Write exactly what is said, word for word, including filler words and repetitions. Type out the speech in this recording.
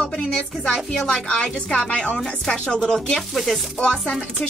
Opening this because I feel like I just got my own special little gift with this awesome tissue.